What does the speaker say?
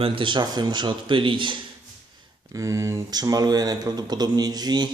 Elementy szafy muszę odpylić. Przemaluję najprawdopodobniej drzwi.